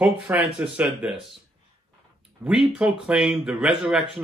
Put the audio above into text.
Pope Francis said this: "We proclaim the resurrection